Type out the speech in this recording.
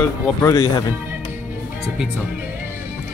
What burger you having? It's a pizza.